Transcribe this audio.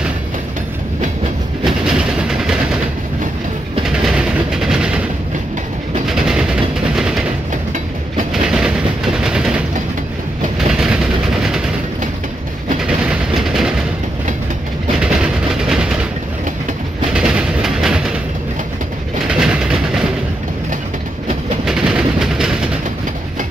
(no speech)